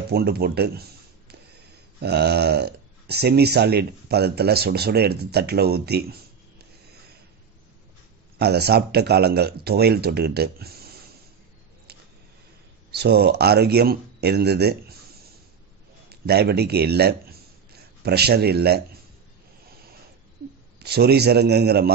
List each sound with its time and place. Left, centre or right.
0.1 s speech: right
2.0 s speech: right
8.4 s speech: right
12.9 s speech: right
16.1 s a man's voice: right
20.8 s speech: right